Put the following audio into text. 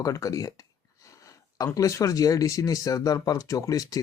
કરી હતી. અંકલેશ્વર જીઆઈડીસીની સરદાર પાર્ક ચોકડી સ્થિત.